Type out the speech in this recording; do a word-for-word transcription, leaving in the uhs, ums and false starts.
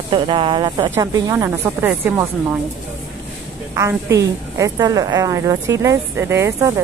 La, la champiñones, nosotros decimos noi. Anti, esto, eh, los chiles de eso.